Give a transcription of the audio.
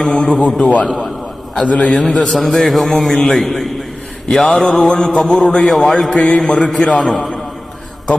ஒன்று கூட்டுவான். அதுல எந்த சந்தேகமும் இல்லை. யாரொருவன் கபருடைய வாழ்க்கையை மறுக்கிறானோ,